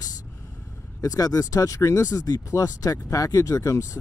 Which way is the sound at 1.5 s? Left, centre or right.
Left.